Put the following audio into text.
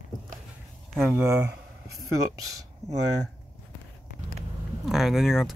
And Phillips there. Alright, then you're going to have to